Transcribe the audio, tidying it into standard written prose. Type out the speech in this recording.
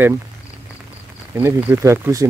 Ini bibit bagus.